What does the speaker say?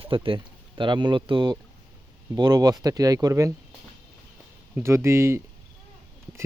বস্তাতে, তারা মূলত বড় বস্তা ট্রাই করবেন। যদি।